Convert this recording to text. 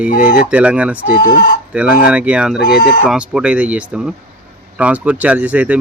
ఇదైతే తెలంగాణ స్టేట్. తెలంగాణకి ఆంధ్రకి అయితే ట్రాన్స్పోర్ట్ అయితే చేస్తాము. ట్రాన్స్పోర్ట్ ఛార్జెస్ అయితే.